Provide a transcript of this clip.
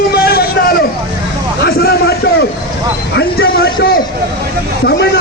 வந்தாலும் அசர மாட்டோம், அஞ்ச மாட்டோம். தமிழ்நாடு.